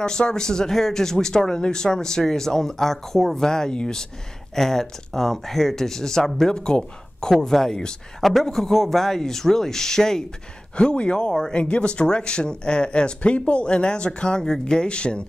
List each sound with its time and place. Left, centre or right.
0.0 s speech: centre